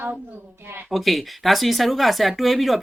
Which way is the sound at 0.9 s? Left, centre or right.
Centre.